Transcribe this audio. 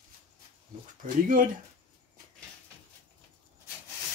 Looks pretty good.